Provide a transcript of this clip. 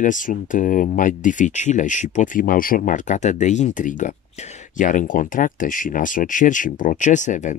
Sunt mai dificile și pot fi mai ușor marcate de intrigă. Iar în contracte și în asocieri și în procese.